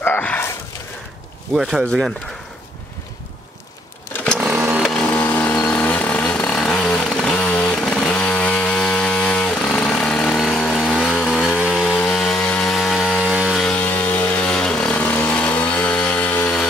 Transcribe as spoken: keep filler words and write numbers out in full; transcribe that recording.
Ah, we're gonna try this again.